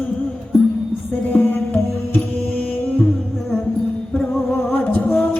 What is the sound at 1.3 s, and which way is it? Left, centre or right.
Music, left.